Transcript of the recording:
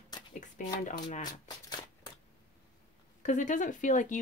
Expand on that. Because it doesn't feel like you